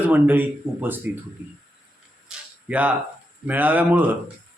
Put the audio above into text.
मंडळी उपस्थित होती. या मेळाव्यामुळं.